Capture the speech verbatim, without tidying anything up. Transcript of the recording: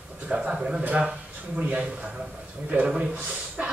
어떨 것 같다? 그러면 내가 충분히 이해하지 못한다는 말이죠. 그러니까 여러분이.